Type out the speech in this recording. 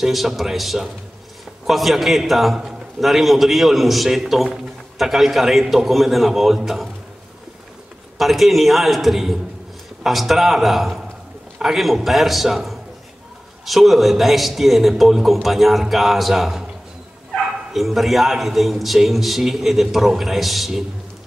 Sensa presa. Co a fiacheta daremo drio el museto, tacà al careto come de na volta. Parché nialtri a strada a ghemo persa. Solo e bestie ne pol compagnar casa, imbriaghi de incensi e de progresi.